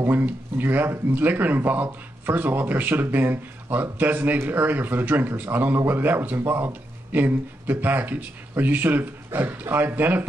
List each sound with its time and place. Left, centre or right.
0.0 s speech: right